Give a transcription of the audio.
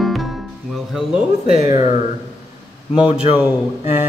Well, hello there, Mojo.